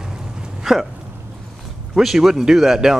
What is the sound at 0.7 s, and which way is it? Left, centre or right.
Hiccup, centre.